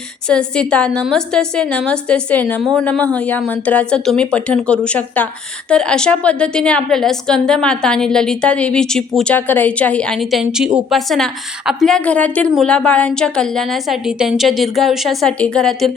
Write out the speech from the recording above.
संस्थिता नमस्तस्यै नमस्तस्यै नमो नमः या मंत्राचं तुम्ही पठण करू शकता. तर अशा पद्धतीने आपल्याला स्कंदमाता आणि ललिता देवीची पूजा करायची आहे आणि त्यांची उपासना आपल्या घरातील मुलाबाळांच्या कल्याणासाठी, त्यांच्या दीर्घायुष्यासाठी, घरातील.